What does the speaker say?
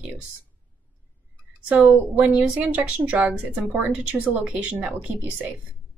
Use. So when using injection drugs, it's important to choose a location that will keep you safe.